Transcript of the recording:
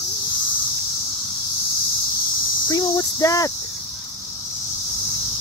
Primo, what's that?